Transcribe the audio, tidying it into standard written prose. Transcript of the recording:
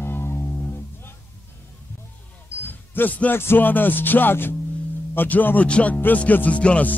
This next one is Chuck. Our drummer Chuck Biscuits is gonna